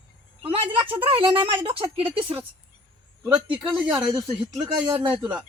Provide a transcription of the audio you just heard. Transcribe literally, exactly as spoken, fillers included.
मग माझ्या लक्षात राहिलं नाही, माझ्या डोक्यात किड तिसरंच. तुला तिकडलं याड आहे, दुसरं हिथलं काय याड नाही तुला.